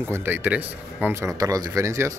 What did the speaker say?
53. Vamos a notar las diferencias.